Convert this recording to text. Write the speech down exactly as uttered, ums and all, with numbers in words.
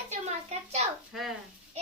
মাছ খাচ্ছ? হ্যাঁ।